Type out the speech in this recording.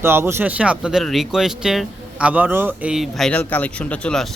তো অবশেষে আপনাদের রিকোয়েস্টের আবারও এই ভাইরাল কালেকশনটা চলে আসছে।